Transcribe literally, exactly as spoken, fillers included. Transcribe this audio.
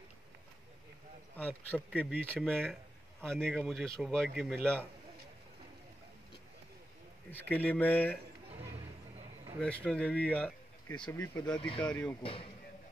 आप सबके बीच में आने का मुझे सौभाग्य मिला। इसके लिए मैं वैष्णो देवी के सभी पदाधिकारियों को।